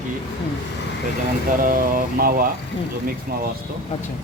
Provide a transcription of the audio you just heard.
त्याच्यानंतर मावा, जो मिक्स मावा असतो.